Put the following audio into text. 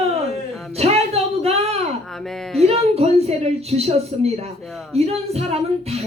아멘. Child of God. 아멘. 이런 권세를 주셨습니다. 이런 사람은.